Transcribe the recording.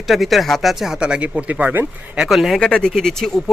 একটা ভিতরে হাতা আছে, হাতা লাগিয়ে পড়তে পারবেন। এখন লেহেঙ্গাটা দেখিয়ে দিচ্ছি। উপর।